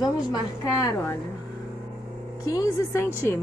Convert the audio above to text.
Vamos marcar, olha, 15 centímetros.